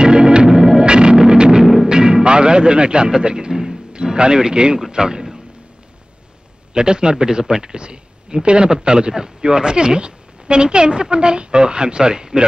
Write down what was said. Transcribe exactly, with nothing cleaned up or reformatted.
ఆ వేళ జరిగినట్లే అంతా జరిగింది, కానీ వీడికి ఏం గుర్తు రావట్లేదు. Let us not be disappointed. ఇంకేదైనా పద్ధతి ఆలోచిద్దాం. You are right. Excuse me, నేను ఇంకా ఎంతసేపు ఉండాలి? Oh, I'm sorry, మీరు.